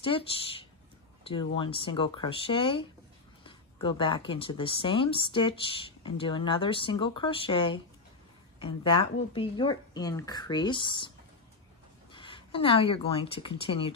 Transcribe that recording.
Stitch, do one single crochet, go back into the same stitch and do another single crochet, and that will be your increase. And now you're going to continue.